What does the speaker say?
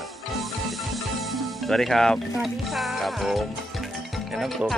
สวัสดีครับ สวัสดีค่ะ ครับผมแนะนำตัว